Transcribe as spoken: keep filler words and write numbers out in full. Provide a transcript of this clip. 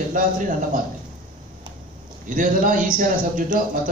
எல்லாத்துலேயும் நல்ல மார்க். எது எதெல்லாம் ஈஸியான சப்ஜெக்டோ மற்ற.